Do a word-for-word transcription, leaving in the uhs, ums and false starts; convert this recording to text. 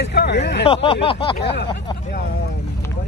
Car. Yeah, yeah, yeah. Um, my buddy.